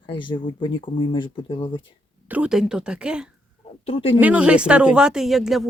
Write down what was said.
Хай живуть, бо нікому і миш буде ловити. Трутень то таке. Він уже й Трутень є трутень. Старуватий, як для.